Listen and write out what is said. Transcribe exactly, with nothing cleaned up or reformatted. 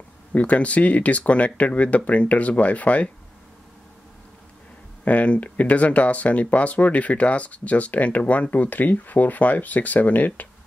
You can see it is connected with the printer's Wi-Fi, and it doesn't ask any password. If it asks, just enter one two three four five six seven eight.